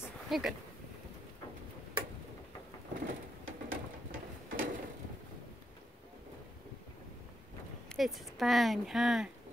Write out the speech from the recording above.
You're good. This is fun, huh?